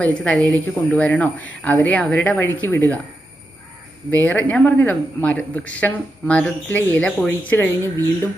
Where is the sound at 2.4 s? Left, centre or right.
Left.